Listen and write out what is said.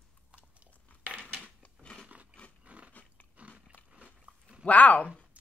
Wow.